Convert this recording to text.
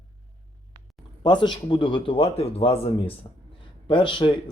Пасочку буду готувати в два заміса. Перший